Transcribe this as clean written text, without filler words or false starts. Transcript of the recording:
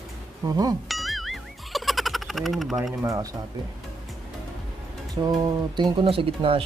So, ayun yung bahay niya mga kasapi. So, tingin ko na sa gitna.